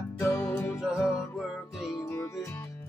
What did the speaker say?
Those hard work ain't worth it.